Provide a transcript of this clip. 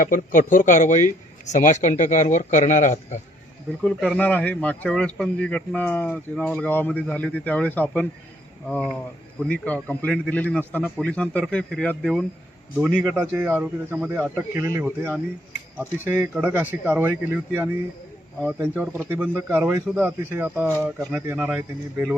आपण कठोर कारवाई समाजकंटकांवर करणार आहात का? बिलकुल करणार आहे. मागच्या वेळेस पण जी घटना चिनावल गावामध्ये झाली होती, त्यावेळेस आपण कुणी कंप्लेंट दिलेली नसताना पोलिसांतर्फे फिर्याद देऊन दोन्ही गटाचे आरोपी त्याच्यामध्ये अटक केलेले होते आणि अतिशय कडक अशी कारवाई केली होती आणि त्यांच्यावर प्रतिबंधक कारवाईसुद्धा अतिशय आता करण्यात येणार आहे. त्यांनी बेलवर.